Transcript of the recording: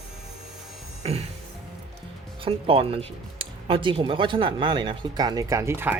ขั้นตอนมัน เอาจริงผมไม่ค่อยถนัดมากเลยนะ คือการในการที่ถ่าย